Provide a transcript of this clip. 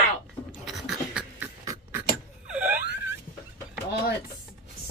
Out. Oh, it's